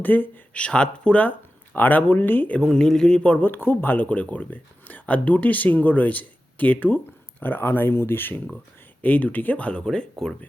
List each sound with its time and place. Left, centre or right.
0.0 s speech: left
0.6 s speech: centre
2.6 s speech: centre
3.4 s speech: left; by 10.3 s centre